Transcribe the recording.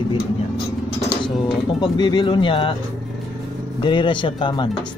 Bibil niya. So, itong pagbibil niya, diri ra siya taman.